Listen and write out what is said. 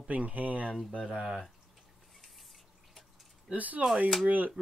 Helping hand, but this is all you really,